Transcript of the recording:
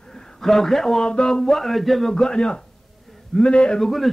Xelqê wan da bû ve çem kaniya. Min ê bi gul.